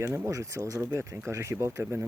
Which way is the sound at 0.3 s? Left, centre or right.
Right.